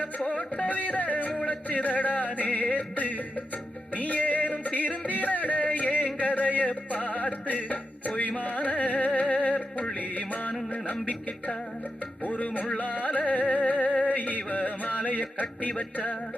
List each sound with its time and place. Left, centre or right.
0.3 s music: left
5.8 s a sound: left
6.1 s music: left